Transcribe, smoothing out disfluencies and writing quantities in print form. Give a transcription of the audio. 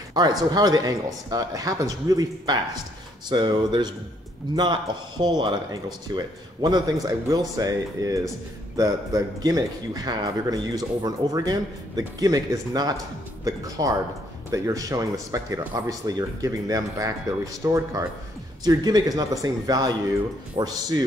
All right, so how are the angles? It happens really fast, so there's not a whole lot of angles to it. One of the things I will say is the gimmick you have, you're going to use over and over again. The gimmick is not the card that you're showing the spectator. Obviously, you're giving them back their restored card. So your gimmick is not the same value or Sue.